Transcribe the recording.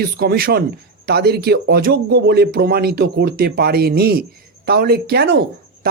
Commission তাদেরকে অযোগ্য বলে প্রমাণিত করতে পারেনি। তাহলে কেন?